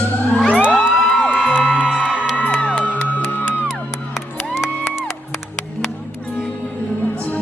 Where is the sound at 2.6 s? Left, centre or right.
Left.